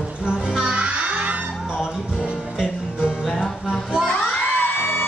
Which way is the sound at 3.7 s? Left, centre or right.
Centre.